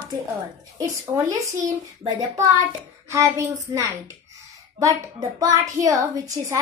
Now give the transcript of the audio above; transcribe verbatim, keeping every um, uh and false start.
The earth. It's only seen by the part having night. But the part here which is